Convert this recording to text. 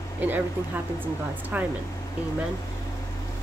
And everything happens in God's timing. Amen.